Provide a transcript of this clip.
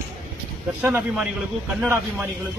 Darshan ಅಭಿಮಾನಿಗಳಿಗೂ Kannada ಅಭಿಮಾನಿಗಳಿಗೂ.